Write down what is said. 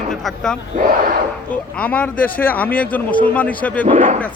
থাকতাম। তো আমার দেশে আমি একজন মুসলমান হিসেবে কোনো।